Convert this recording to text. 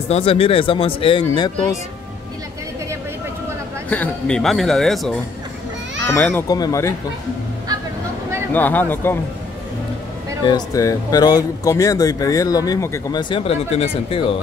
Entonces, miren, estamos en Netos. Y la Kelly quería pedir pechuga a la plancha. Mi mami es la de eso. Como ella no come marisco. Ah, pero no come. No, ajá, no come. Pero comiendo y pedir lo mismo que comer siempre no tiene sentido.